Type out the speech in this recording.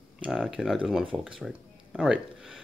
Okay, now it doesn't want to focus, right? All right.